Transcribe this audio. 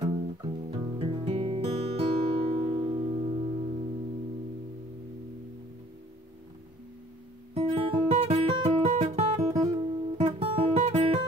(no speech)